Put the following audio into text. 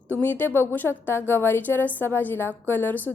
तुम्ही इथे बघू शकता गवारीच्या रस्सा भाजीला कलर.